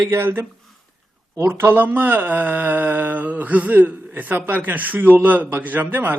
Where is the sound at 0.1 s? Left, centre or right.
Right.